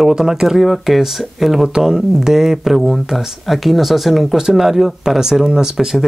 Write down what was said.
Botón aquí arriba que es el botón de preguntas. Aquí nos hacen un cuestionario para hacer una especie de